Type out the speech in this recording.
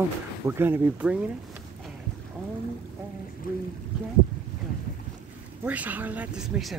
We're gonna be bringing it as on as we can. Where's Arlette? This makes a